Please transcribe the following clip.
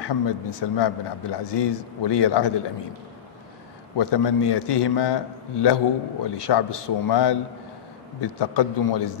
محمد بن سلمان بن عبد العزيز ولي العهد الأمين، وتمنياتهما له ولشعب الصومال بالتقدم والازدهار.